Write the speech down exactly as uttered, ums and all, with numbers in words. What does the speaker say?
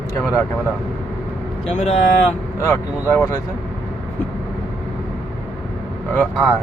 Camera camera camera. কেমন জায়গায় বসাইছে। আয়।